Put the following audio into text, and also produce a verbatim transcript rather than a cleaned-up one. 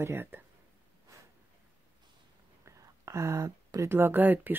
Говорят. А предлагают, пишут.